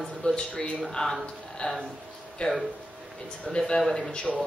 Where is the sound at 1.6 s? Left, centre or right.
Left; by 4.1 s centre.